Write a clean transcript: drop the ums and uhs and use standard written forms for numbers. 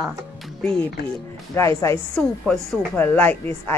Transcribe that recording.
Baby. Guys, I super, super like this.